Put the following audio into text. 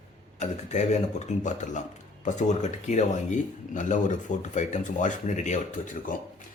அதுக்கு தேவையான பொருட்கள்னு பார்த்துடலாம். ஃபஸ்ட்டு ஒரு கட்டு கீரை வாங்கி நல்லா ஒரு 4 to 5 times wash பண்ணி ரெடியாக எடுத்து வச்சுருக்கோம்.